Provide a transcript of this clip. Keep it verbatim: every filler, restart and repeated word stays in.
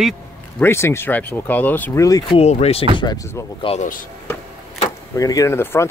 Racing stripes, we'll call those. Really cool racing stripes is what we'll call those. We're gonna get into the front.